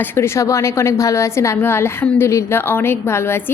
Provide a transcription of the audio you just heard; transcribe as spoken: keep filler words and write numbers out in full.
আশা করি সবাই অনেক অনেক ভালো আছেন। আমিও আলহামদুলিল্লাহ অনেক ভালো আছি।